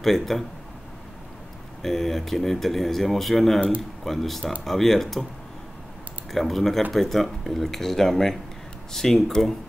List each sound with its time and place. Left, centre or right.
0.0 s speech: centre
1.8 s speech: centre
6.3 s speech: centre